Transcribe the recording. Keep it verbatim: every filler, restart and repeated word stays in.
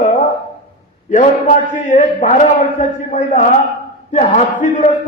यवतमाळची एक बारा वर्षाची महिला ती हापसी दुरुस्त.